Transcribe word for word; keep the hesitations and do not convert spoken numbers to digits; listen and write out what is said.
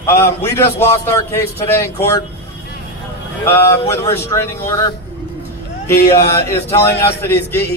Um, we just lost our case today in court uh, with a restraining order. He uh, is telling us that he's he